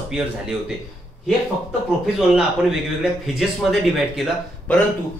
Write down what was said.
Appear झाले होते. हे फक्त प्रोफेज वनला आपण वेगवेगळ्या फेजेसमध्ये डिवाइड केलं, परंतु.